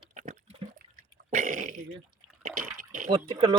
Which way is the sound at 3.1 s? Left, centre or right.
Centre.